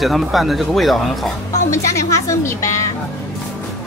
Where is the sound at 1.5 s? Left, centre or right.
Left.